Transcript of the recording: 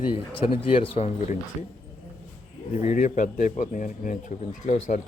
ఇది చిన్నజీయర్ స్వామి గురించి. ఇది వీడియో పెద్ద అయిపోతుంది కనుక నేను చూపించలే, ఒకసారి.